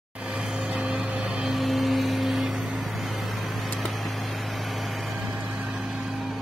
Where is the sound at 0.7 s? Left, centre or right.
Centre.